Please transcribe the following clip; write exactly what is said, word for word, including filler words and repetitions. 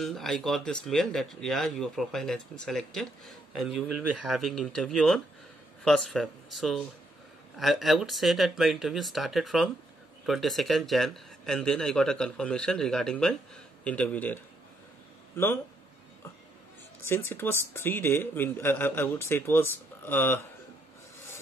I got this mail that yeah, your profile has been selected and you will be having interview on first February. So I, I would say that my interview started from twenty-second Jan, and then I got a confirmation regarding my interview date. Now, since it was three day, I mean, I, I would say it was uh,